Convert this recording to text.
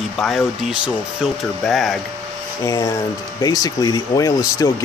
The biodiesel filter bag, and basically the oil is still